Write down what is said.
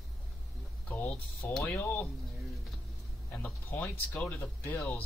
Gold foil. And the points go to the Bills.